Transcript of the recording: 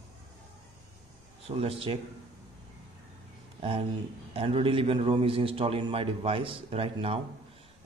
So let's check. And Android 11 ROM is installed in my device right now.